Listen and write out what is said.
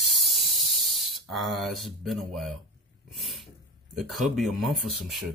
It's been a while. It could be a month or some shit.